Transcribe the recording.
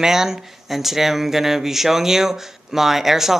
Man, and today I'm going to be showing you my airsoft.